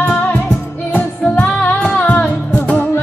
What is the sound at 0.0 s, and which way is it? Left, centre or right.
Music, left.